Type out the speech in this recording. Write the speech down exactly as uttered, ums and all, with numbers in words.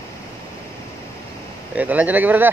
Kita lanjut lagi, brother.